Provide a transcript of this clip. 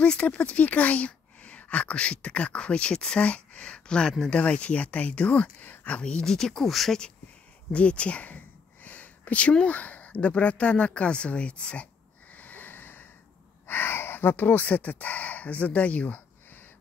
Быстро подбегаем. А кушать-то как хочется. Ладно, давайте я отойду, а вы идите кушать, дети. Почему доброта наказывается? Вопрос этот задаю.